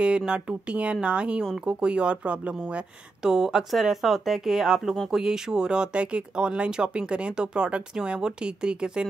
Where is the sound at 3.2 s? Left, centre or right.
Centre.